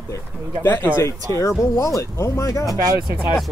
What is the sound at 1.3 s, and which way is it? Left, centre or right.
Speech, left.